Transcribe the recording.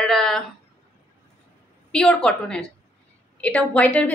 Pure কটনের, এটা হোয়াইটের।